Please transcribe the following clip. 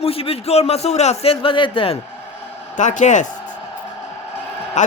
Musi być gol Masouras, jest 2-1. Tak jest. A